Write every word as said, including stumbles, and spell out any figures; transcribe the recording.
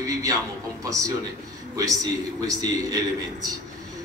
Viviamo con passione questi, questi elementi.